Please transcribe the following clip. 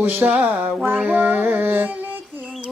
Shawe.